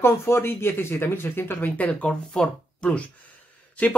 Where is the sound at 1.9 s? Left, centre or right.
Left.